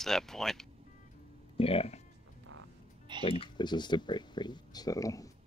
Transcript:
At that point. Yeah. Like, this is the break rate, so.